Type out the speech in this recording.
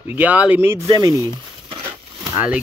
We get all the meats them in here. All the